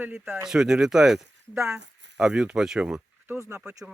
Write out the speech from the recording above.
Літають. Сьогодні літають, Да. а б'ють по чому? Хто зна по чому.